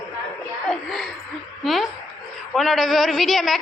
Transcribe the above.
ம், உன்னோட ஒரு வீடியோ.